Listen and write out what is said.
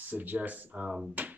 Suggest.